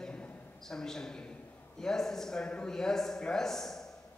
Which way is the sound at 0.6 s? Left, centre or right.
Centre.